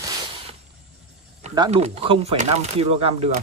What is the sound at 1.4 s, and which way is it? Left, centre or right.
Speech, centre.